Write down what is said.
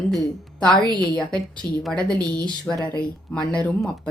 வந்து தாழியை அகற்றி வடதளி ஈஸ்வரரை மன்னரும்.